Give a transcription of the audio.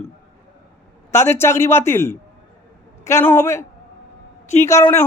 তাদের চাকরি বাতিল কেন হবে? কী কারণে?